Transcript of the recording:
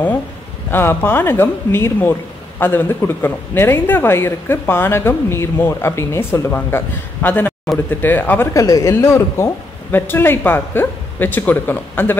பானகம் நீர்மோர் அதை வந்து கொடுக்கணும். நிறைந்த வயிறுக்கு பானகம் நீர்மோர் அப்படின்னே சொல்லுவாங்க. அதை நம்ம கொடுத்துட்டு அவர்கள் எல்லோருக்கும் வெற்றிலை பாக்கு வச்சு கொடுக்கணும். அந்த